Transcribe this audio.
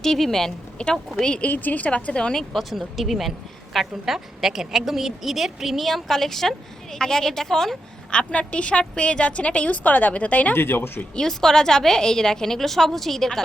TV man, এটাও খুব এই জিনিসটা বাচ্চাদের অনেক পছন্দ, টিভি ম্যান কার্টুনটা দেখেন, একদম ঈদের প্রিমিয়াম কালেকশন। আগে আগে দেখুন আপনার টি শার্ট পেয়ে যাচ্ছেন, এটা ইউজ করা যাবে তো, তাই না? জি জি অবশ্যই ইউজ করা যাবে। এই যে দেখেন, এগুলো সব হচ্ছে ঈদের।